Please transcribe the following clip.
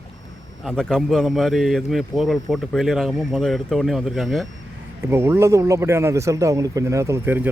அந்த கம்பு அந்த மாதிரி எதுவுமே போர்வெல் போட்டு ஃபெயிலியர் ஆகாமல் முதல் எடுத்த உடனே வந்திருக்காங்க. இப்போ உள்ளது உள்ளபடியான ரிசல்ட்டு அவங்களுக்கு கொஞ்சம் நேரத்தில் தெரிஞ்சிடும்.